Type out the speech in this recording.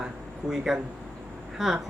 คุยกัน 5